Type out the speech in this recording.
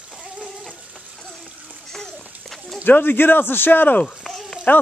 Jonesy, get out the shadow.